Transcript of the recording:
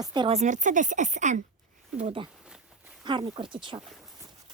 Розмір, це десь SM буде. Гарний куртічок.